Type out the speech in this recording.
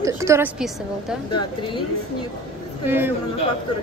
Кто расписывал, да? Да, Трилистник, мануфактура.